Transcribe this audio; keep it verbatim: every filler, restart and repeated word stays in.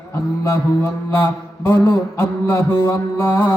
আল্লাহু আল্লাহ বলো আল্লাহু আল্লাহ।